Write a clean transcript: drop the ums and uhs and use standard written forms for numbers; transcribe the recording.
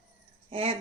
এক।